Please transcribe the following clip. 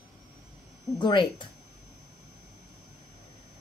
Great.